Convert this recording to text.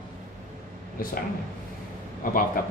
Nó xoắn. Vào cặp.